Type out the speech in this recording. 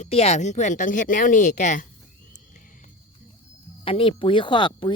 เตี้ยเพื่อนๆ ต้องเฮ็ดแนวนี้จ้ะ อันนี้ปุ๋ยคอกปุ๋ย